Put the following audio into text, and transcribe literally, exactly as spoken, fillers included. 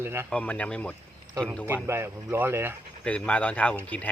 เลยนะ เพราะมันยังไม่หมด ตอนผม กินทุกวัน กินไปอะผมร้อนเลยนะ ตื่นมาตอนเช้าผมกินแท